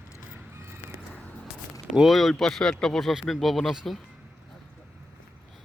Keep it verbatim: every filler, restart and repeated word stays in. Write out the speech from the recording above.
ওই ওই পাশে একটা প্রশাসনিক ভবন আছে।